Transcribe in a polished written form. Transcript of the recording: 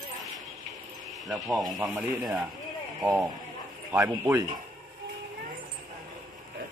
แล้วพ่อของพังมะลิเนี่ยก็ พายปุ้มปุ้ย